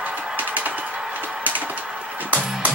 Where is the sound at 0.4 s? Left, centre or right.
Right.